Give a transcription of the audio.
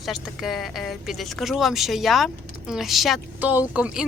Все ж таки піде. Скажу вам, що я ще толком і